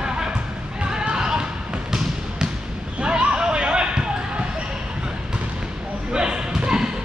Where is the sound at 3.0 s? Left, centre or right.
Right.